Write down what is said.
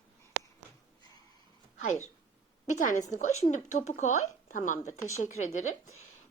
Hayır. Bir tanesini koy. Şimdi topu koy. Tamamdır. Teşekkür ederim.